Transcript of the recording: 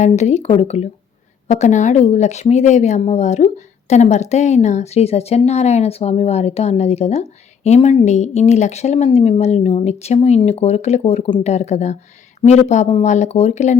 తండ్రి కొడుకులు. ఒకనాడు లక్ష్మీదేవి అమ్మవారు తన భర్త అయిన శ్రీ సత్యనారాయణ స్వామి వారితో అన్నది కదా, ఏమండి, ఇన్ని లక్షల మంది మిమ్మల్ని నిత్యము ఇన్ని కోరికలు కోరుకుంటారు కదా, మీరు పాపం వాళ్ళ కోరికలన్నీ.